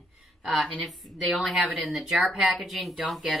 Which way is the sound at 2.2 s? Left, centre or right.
Centre.